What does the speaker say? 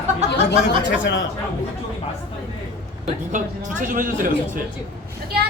우리 뭐든 같이 했잖아. 누가 주최 좀 해주세요, 주최. 여기요.